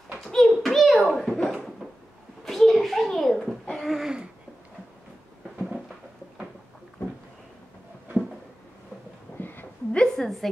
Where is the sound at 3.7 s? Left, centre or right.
Centre.